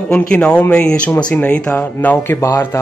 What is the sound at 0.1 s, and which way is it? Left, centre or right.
Speech, centre.